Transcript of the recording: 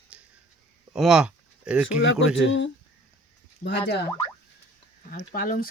ওমা, এটা কি কি করেছে? ভাজা আর পালং।